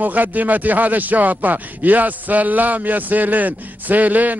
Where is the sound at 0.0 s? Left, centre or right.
Right.